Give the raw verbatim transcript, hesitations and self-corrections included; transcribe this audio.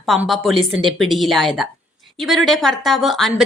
പമ്പ പോലീസിന്റെ പിടിയിലായത്. ഇവരുടെ ഭർത്താവ്.